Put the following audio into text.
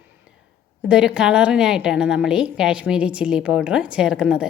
ഇതൊരു കളറിനായിട്ടാണ് നമ്മൾ ഈ കാശ്മീരി ചില്ലി പൗഡർ ചേർക്കുന്നത്.